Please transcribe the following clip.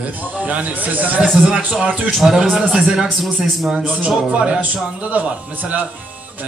Yani Sezen Sezen Aksu artı 3. Aramızda Sezen Aksu'nun ses mühendisi var Yo, çok var orada. ya, şu anda da var. Mesela.